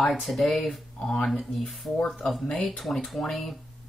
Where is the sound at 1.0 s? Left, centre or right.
Centre.